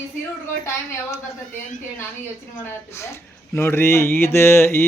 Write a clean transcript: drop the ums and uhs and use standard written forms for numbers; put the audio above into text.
ಸೀರೆ ಉಟ್ಕೋ ಟೈಮ್ ಯಾವಾಗ ಬರ್ತೈತಿ ಅಂತ ಹೇಳಿ ನಾನು ಯೋಚನೆ ಮಾಡತ್ತಿದ್ದೆ. ನೋಡ್ರಿ, ಇದು.